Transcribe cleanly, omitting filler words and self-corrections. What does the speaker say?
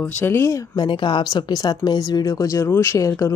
चलिए, मैंने कहा आप सबके साथ मैं इस वीडियो को ज़रूर शेयर करूँ।